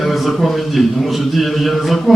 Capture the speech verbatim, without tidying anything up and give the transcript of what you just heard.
Незаконні дії, тому що дії не є незаконними.